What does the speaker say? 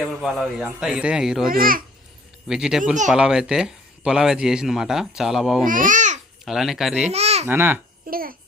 పలావ్ ఇదంతా అయితే ఈరోజు వెజిటేబుల్ పలావ్ అయితే చేసిందన్నమాట. చాలా బాగుంది. అలానే కర్రీ నానా.